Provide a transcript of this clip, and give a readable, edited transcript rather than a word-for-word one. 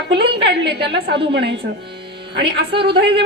हाकलून काढले त्याला साधू म्हणायचं. आणि असं हृदय जे